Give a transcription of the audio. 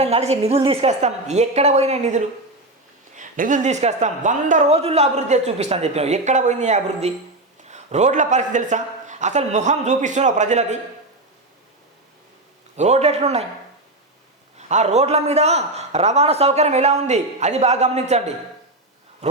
కలిసి నిధులు తీసుకొస్తాం. ఎక్కడ పోయినాయి నిధులు? నిధులు తీసుకొస్తాం, 100 రోజుల్లో అభివృద్ధి చేసి చూపిస్తాను చెప్పినావు. ఎక్కడ పోయింది ఈ అభివృద్ధి? రోడ్ల పరిస్థితి తెలుసా? అసలు మొహం చూపిస్తున్నావు ప్రజలకి. రోడ్లు ఎట్లున్నాయి? ఆ రోడ్ల మీద రవాణా సౌకర్యం ఎలా ఉంది? అది బాగా గమనించండి.